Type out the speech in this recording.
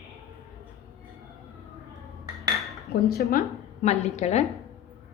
கொஞ்சமாக மல்லித்தழை.